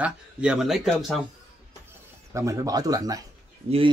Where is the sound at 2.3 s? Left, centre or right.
Centre.